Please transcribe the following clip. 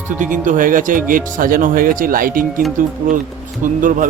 প্রস্তুতি কিন্তু হয়ে গেছে, গেট সাজানো হয়ে গেছে, লাইটিং কিন্তু পুরো সুন্দরভাবে।